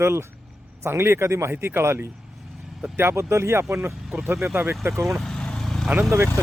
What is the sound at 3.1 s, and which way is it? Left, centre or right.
Speech, right.